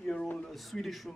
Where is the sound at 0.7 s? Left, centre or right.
Centre.